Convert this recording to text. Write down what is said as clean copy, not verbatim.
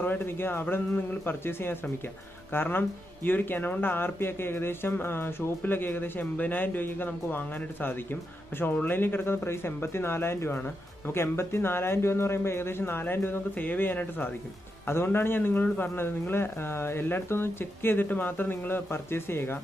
കുറവായിട്ട് നിൽക്കുക, അവിടെ നിന്ന് നിങ്ങൾ പർച്ചേസ് ചെയ്യാൻ ശ്രമിക്കുക. കാരണം ഈ ഒരു കനോണിന്റെ RP ഒക്കെ ഏകദേശം ഷോപ്പിലൊക്കെ ഏകദേശം 80,000 രൂപയ്ക്കൊക്കെ നമുക്ക് വാങ്ങാനായിട്ട് സാധിക്കും. പക്ഷേ ഓൺലൈനിൽ കിടക്കുന്ന പ്രൈസ് 84,000 രൂപയാണ്. നമുക്ക് 84,000 രൂപ എന്ന് പറയുമ്പോൾ ഏകദേശം 4,000 രൂപ നമുക്ക് സേവ് ചെയ്യാനായിട്ട് സാധിക്കും. അതുകൊണ്ടാണ് ഞാൻ നിങ്ങളോട് പറഞ്ഞത്, നിങ്ങൾ എല്ലായിടത്തും ഒന്ന് ചെക്ക് ചെയ്തിട്ട് മാത്രം നിങ്ങൾ പർച്ചേസ് ചെയ്യുക.